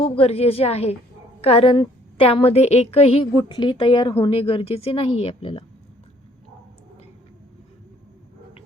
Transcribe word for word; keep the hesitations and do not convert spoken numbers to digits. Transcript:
खूप गरजेचे आहे, कारण त्यामध्ये एकही गुठली तयार होणे गरजेचे नाही आहे आपल्याला.